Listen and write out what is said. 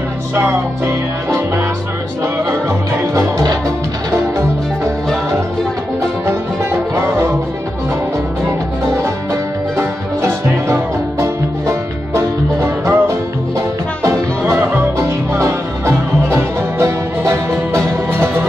Salty and the master's the only long. Just stay long.